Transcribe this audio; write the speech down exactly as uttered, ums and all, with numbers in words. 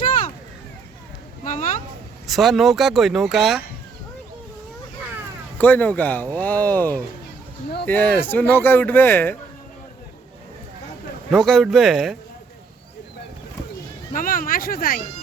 মামা। সোয়া, নৌকা কই? নৌকা কই? নৌকা, ও ইয়েস, তুমি নৌকায় উঠবে? নৌকায় উঠবে? মামা, আসো যাই।